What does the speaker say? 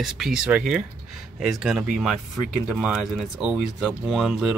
This piece right here is gonna be my freaking demise, and it's always the one little